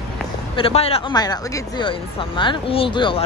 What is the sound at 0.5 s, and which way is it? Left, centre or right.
Speech, centre.